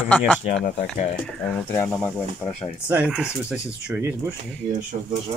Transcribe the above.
Внешне она такая, а внутри она могла не прожариться. Саня, ты свою сосиску что, есть будешь? Нет? Я сейчас даже.